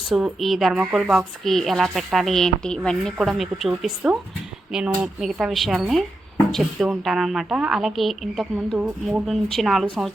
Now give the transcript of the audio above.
ఈ థర్మాకోల్ బాక్స్కి ఎలా పెట్టాలి ఏంటి ఇవన్నీ కూడా మీకు చూపిస్తూ నేను మిగతా విషయాల్ని చెప్తూ ఉంటానన్నమాట. అలాగే ఇంతకుముందు 3 నుంచి 4 సంవత్సరాలు.